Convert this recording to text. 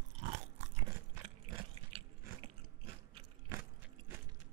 (no speech)